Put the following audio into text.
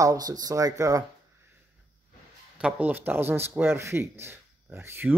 House, it's like a couple of thousand square feet. A huge.